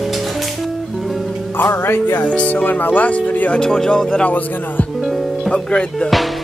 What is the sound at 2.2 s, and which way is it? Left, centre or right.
Speech, left.